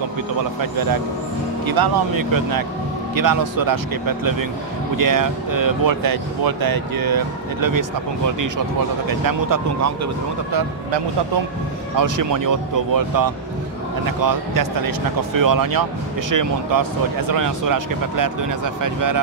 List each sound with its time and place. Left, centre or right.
0.6 s speech: right
9.2 s speech: right
12.0 s speech: right